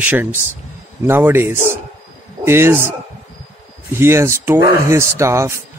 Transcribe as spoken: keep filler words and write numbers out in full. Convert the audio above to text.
Patients nowadays is he has told his staff.